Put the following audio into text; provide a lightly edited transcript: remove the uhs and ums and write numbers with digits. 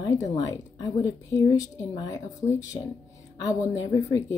My delight, I would have perished in my affliction. I will never forget.